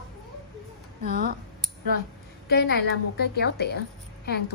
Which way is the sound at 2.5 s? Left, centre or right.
Left.